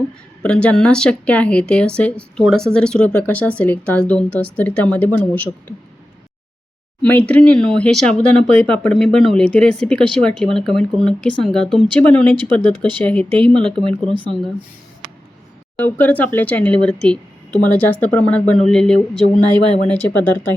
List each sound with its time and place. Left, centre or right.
0.4 s speech: centre
7.0 s speech: centre
13.8 s speech: centre
15.7 s speech: centre
19.4 s speech: centre
19.9 s speech: centre